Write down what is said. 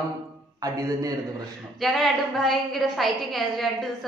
അടി തന്നെയായിരുന്നു പ്രശ്നം. ഞങ്ങൾ രണ്ടും ഭയങ്കര ഫൈറ്റിംഗ് ആയിരുന്നു 2 ദിവസം.